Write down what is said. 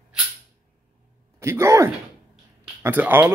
Keep going until all